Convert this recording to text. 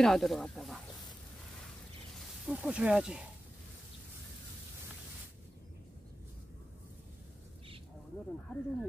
나 들어갔다가 묶어줘야지. 오늘은 하루 종일.